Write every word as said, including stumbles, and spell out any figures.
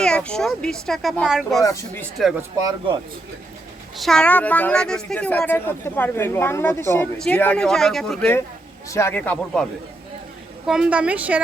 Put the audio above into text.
একশো বিশ টাকা পার গজ। একশো বিশ টাকা গজ, পার গজ। সারা বাংলাদেশ থেকে অর্ডার করতে পারবেন, বাংলাদেশের যে কোনো জায়গা থেকে। সে আগে কাপড় পাবে। কম দামে সেরা।